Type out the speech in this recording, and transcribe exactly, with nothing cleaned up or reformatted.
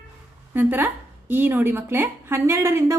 ನಂತರ ಈ ನೋಡಿ ಮಕ್ಕಳೇ, ಹನ್ನೆರಡರಿಂದ.